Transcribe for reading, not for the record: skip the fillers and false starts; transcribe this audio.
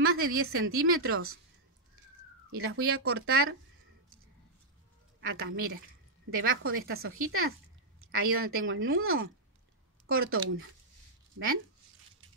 Más de 10 centímetros y las voy a cortar acá, miren, debajo de estas hojitas, ahí donde tengo el nudo, corto una, ¿ven?